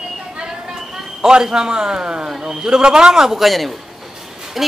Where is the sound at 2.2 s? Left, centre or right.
Centre.